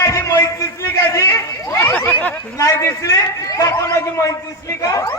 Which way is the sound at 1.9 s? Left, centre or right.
Left.